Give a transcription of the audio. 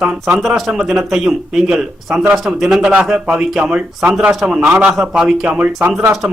தான் சந்திராஷ்டம தினத்தையும் நீங்கள் சந்திராஷ்டம தினங்களாக பாவிக்காமல், சந்திராஷ்டம நாளாக பாவிக்காமல், சந்திராஷ்டம